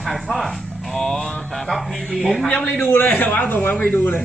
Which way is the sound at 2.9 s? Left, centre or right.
Left.